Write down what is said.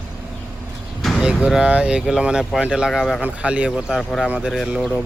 এগুলো মানে পয়েন্টে লাগাবো, এখন খালি হবো, তারপরে আমাদের লোড।